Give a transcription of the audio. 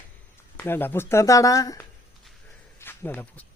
വേണ്ട, പുസ്തകം താടാ. വേണ്ട.